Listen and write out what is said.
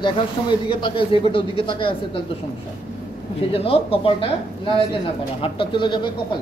দেখার সময় এদিকে তাকায়, যে বেটা ওদিকে তাকায় আছে, তাহলে তো সমস্যা। সেই জন্য কপালটা নাড়াইতে না পারে, হাতটা চলে যাবে কপালে।